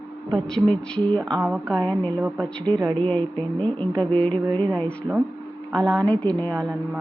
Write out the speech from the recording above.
పచ్చిమిర్చి ఆవకాయ నిల్వ పచ్చడి రెడీ అయిపోయింది. ఇంకా వేడి వేడి రైస్లో అలానే తినేయాలన్నమాట.